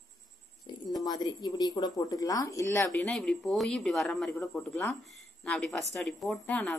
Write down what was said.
இந்த மாதிரி இப்படி கூட போட்டுக்கலாம். இல்லை அப்படின்னா இப்படி போய் இப்படி வர்ற மாதிரி கூட போட்டுக்கலாம். நான் அப்படி ஃபர்ஸ்ட் அப்படி போட்டேன், ஆனால்.